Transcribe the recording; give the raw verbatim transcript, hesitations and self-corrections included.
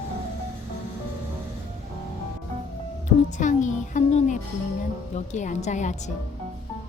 통창이 한눈에 보이는 여기에 앉아야지.